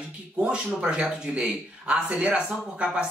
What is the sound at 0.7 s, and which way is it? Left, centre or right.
Speech, right.